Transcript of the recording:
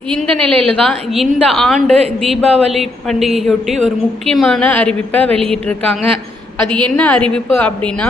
இந்த நிலையில தான் இந்த ஆண்டு தீபாவளி பண்டிகையொட்டி ஒரு முக்கியமான அறிவிப்பை வெளியிட்டிருக்காங்க. அது என்ன அறிவிப்பு அப்படின்னா,